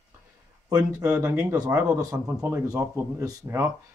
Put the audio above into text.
Und dann ging das weiter, dass dann von vorne gesagt worden ist, ja,